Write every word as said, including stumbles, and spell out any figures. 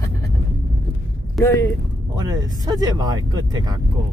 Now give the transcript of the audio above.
오늘 오늘 서재마을 끝에 갔고.